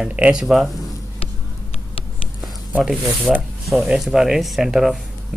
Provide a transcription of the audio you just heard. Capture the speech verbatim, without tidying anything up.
And h bar, what is h bar? So h bar is center of